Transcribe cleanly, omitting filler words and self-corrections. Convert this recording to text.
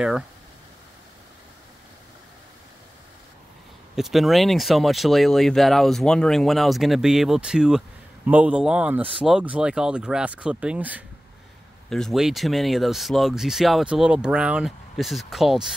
It's been raining so much lately that I was wondering when I was going to be able to mow the lawn. The slugs like all the grass clippings. There's way too many of those slugs. You see how it's a little brown? This is called